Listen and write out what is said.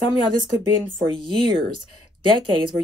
Some of y'all, this could have been for years, decades, where